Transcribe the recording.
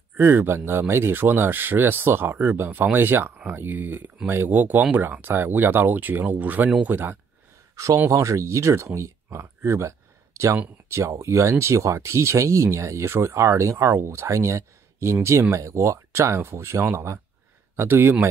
日本的媒体说呢，10月4号，日本防卫相与美国国防部长在五角大楼举行了50分钟会谈，双方是一致同意日本将较原计划提前一年，也就是说2025财年引进美国战斧巡航导弹。那对于美